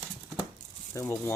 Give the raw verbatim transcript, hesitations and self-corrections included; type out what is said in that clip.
เทิงบกม่วง.